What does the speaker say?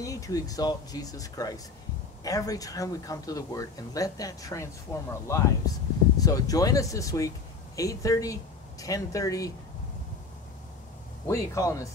To exalt Jesus Christ every time we come to the Word and let that transform our lives. So join us this week, 8:30, 10:30. What are you calling this?